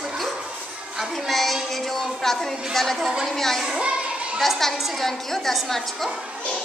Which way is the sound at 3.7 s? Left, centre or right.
Right.